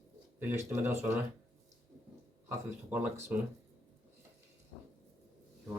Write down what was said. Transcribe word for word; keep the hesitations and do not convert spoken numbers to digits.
Birleştirmeden sonra hafif toparlak kısmını.